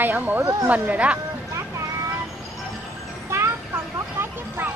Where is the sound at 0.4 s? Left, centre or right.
Right.